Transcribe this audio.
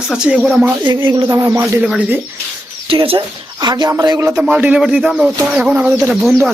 আছে, এগুলোতে আমরা মাল ডেলিভারি দিই, ঠিক আছে। আগে আমরা এগুলোতে মাল ডেলিভারি দিতাম, তো এখন আপাতত এটা বন্ধ।